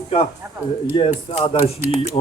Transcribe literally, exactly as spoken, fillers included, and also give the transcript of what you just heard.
Jest Adaś i on.